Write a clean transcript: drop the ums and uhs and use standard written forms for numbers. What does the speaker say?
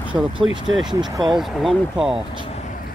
So the police station's called Longport.